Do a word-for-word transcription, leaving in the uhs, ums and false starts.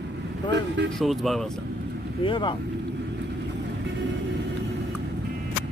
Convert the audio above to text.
সবুজ বাঘ আছে। ইয়ে ভাব।